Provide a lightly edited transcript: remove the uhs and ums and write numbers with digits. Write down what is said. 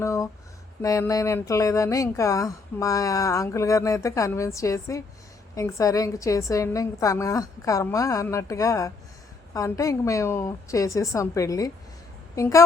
నేను వింటలేదని ఇంకా మా అంకుల్ గారిని అయితే కన్విన్స్ చేసి ఇంక సరే ఇంక చేసేయండి, ఇంక తన కర్మ అన్నట్టుగా అంటే ఇంక మేము చేసేసాం పెళ్ళి. ఇంకా.